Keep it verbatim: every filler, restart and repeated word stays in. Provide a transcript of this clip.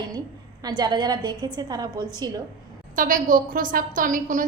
আর যারা যারা দেখেছে তারা বলছিল। তবে গোখরো সাপ তো আমি কোনো।